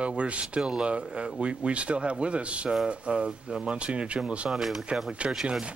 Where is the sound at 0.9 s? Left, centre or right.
Right.